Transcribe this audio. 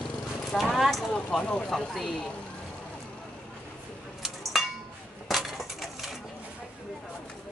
สาธุขอให้ 624